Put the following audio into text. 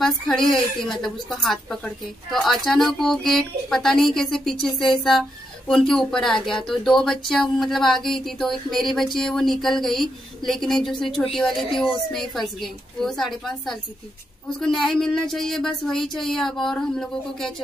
पास खड़ी रही थी, मतलब उसको हाथ पकड़ के, तो अचानक वो गेट पता नहीं कैसे पीछे से ऐसा उनके ऊपर आ गया। तो दो बच्चियां मतलब आ गई थी, तो एक मेरी बच्ची है वो निकल गई, लेकिन एक दूसरी छोटी वाली थी वो उसमें ही फंस गई। वो 5.5 साल की थी। उसको न्याय मिलना चाहिए, बस वही चाहिए अब, और हम लोगों को क्या चाहिए।